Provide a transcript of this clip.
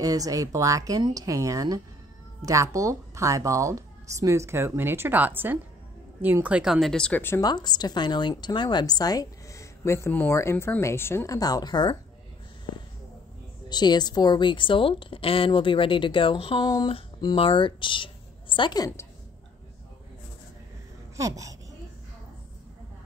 Is a black and tan Dapple Piebald Smoothcoat Miniature Dachshund. You can click on the description box to find a link to my website with more information about her. She is 4 weeks old and will be ready to go home March 2nd. Hey, baby.